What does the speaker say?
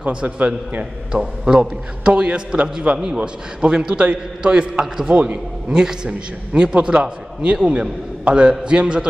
Konsekwentnie to robi. To jest prawdziwa miłość, bowiem tutaj to jest akt woli. Nie chce mi się, nie potrafię, nie umiem, ale wiem, że to